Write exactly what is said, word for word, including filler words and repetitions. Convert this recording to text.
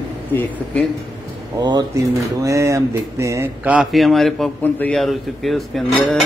एक सेकेंड और तीन मिनट हुए हैं, हम देखते हैं काफ़ी हमारे पॉपकॉर्न तैयार हो चुके हैं उसके अंदर।